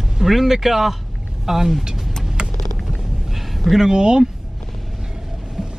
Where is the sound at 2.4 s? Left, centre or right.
Right.